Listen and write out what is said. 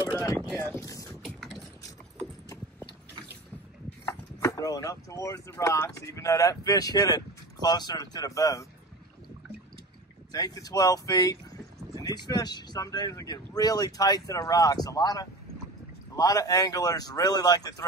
Over that again. Throwing up towards the rocks, even though that fish hit it closer to the boat. It's 8 to 12 feet, and these fish some days will get really tight to the rocks. A lot of anglers really like to throw.